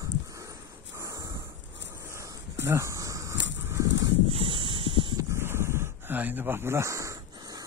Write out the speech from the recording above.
Ne? Ha, şimdi bak bura.